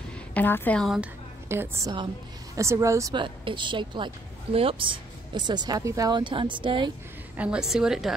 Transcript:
And I found it's a rose, but it's shaped like lips. It says Happy Valentine's Day, and let's see what it does.